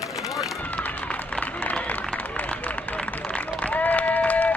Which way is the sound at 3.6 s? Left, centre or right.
Left.